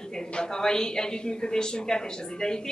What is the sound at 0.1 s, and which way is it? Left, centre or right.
A woman's voice, centre.